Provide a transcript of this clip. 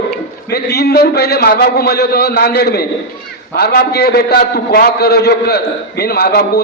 मैं 3 दिन पहले मार बाप को मल्यो तो नांदेड़ में। मार बाप के, बेटा तू क्या करो जो कर। मैंने मार बाप को।